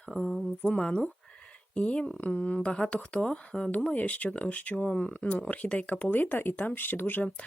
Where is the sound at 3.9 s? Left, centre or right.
Left.